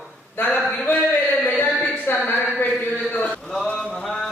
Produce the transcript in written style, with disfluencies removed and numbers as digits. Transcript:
దాదాపు 20,000 మెజార్టీ ఇచ్చిన నారాయణపేట నియోజకవర్గం.